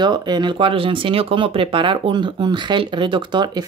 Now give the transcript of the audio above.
En el cual os enseño cómo preparar un gel reductor.